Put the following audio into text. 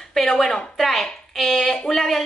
Pero bueno, trae un labial.